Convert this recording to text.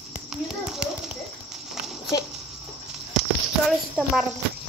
¿Yo te lo puedo meter? Sí. Solo necesita mármol.